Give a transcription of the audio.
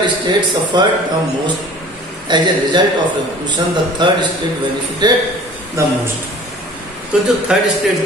Estate suffered the most as a result of revolution, the third estate benefited the most. तो जो third estate